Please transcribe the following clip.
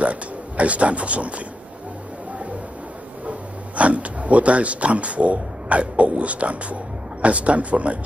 That I stand for something. And what I stand for, I always stand for. I stand for Nigeria.